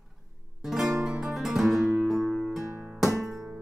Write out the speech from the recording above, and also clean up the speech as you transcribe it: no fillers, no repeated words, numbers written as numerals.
(no speech)